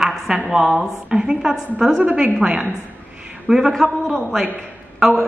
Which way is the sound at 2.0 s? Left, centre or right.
Right.